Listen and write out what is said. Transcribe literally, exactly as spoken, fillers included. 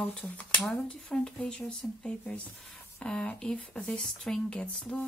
Out of the pile of different pages and papers. Uh, if this string gets loose,